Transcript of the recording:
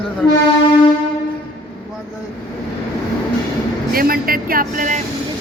ते म्हणतात की आपल्याला.